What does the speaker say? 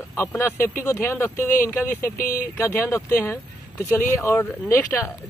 अपना सेफ्टी को ध्यान रखते हुए इनका भी सेफ्टी का ध्यान रखते हैं। तो चलिए और नेक्स्ट।